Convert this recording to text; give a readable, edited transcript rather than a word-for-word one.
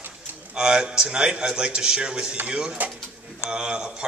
Tonight, I'd like to share with you a part.